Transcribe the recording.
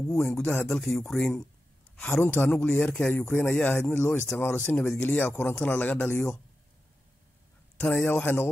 Ugu weyn gudaha dalka Ukraine. Xarunta nukliyeerka ee Ukraine ayaa ahayd mid loo isticmaalo si nabadgelyo ah, korontana laga dhaliyo. Tan ayaa waxay noqon.